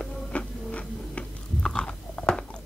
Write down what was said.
(no speech)